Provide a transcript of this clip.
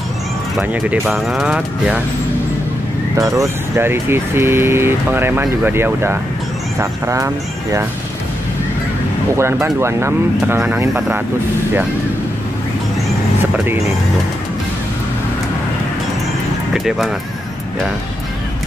Bannya gede banget ya. Terus dari sisi pengereman juga dia udah cakram ya. Ukuran ban 26, tekangan angin 400 ya. Seperti ini tuh. Gede banget ya.